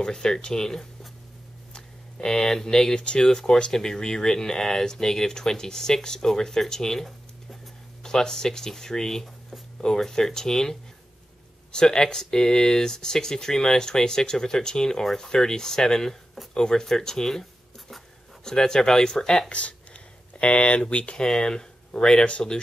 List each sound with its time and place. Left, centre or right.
0.0 s speech: centre
19.5 s a sound: left
20.8 s speech: left